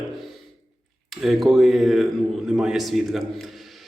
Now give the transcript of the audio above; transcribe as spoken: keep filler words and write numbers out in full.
е, коли, ну, немає світла.